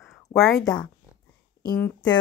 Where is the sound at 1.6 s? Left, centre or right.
Centre.